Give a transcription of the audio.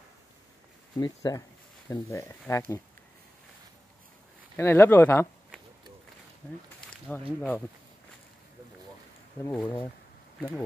Mít ra chân vệ ác nhỉ. Cái này lấp rồi phải không? Đấy, nó đánh vào. Lấp ủ thôi. Lấp ủ.